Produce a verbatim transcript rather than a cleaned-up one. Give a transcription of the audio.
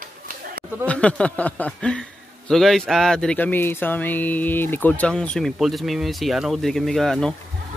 So guys, ah uh, diri kami sa may likod sang swimming pool, sa may si ano, diri kami ga ano.